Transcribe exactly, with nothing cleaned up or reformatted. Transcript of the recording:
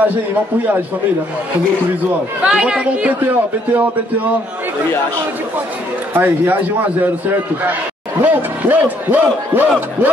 Aí, vamos pro Riacho, família. Fazer outro visual. Levanta a mão P T O, B T O, B T O. Riacho. Aí, Riacho um a zero, certo? Uou, uou, uou, uou, uou.